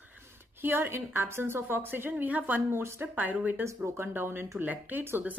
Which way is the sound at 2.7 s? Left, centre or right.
Right.